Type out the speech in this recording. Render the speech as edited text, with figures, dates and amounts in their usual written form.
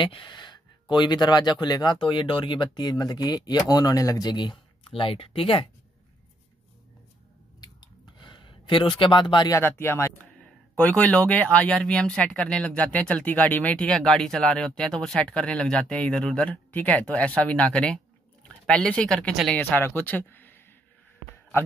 कोई भी दरवाज़ा खुलेगा तो ये डोर की बत्ती मतलब कि ये ऑन होने लग जाएगी लाइट, ठीक है। फिर उसके बाद बारी आ जाती है हमारी। कोई कोई लोग है IRVM set करने लग जाते हैं चलती गाड़ी में, ठीक है, गाड़ी चला रहे होते हैं तो वो सेट करने लग जाते हैं इधर उधर, ठीक है। तो ऐसा भी ना करें, पहले से ही करके चलेंगे सारा कुछ। अब।